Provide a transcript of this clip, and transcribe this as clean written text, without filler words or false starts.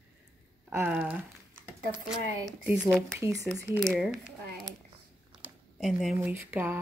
The flags. These little pieces here. Flags. And then we've got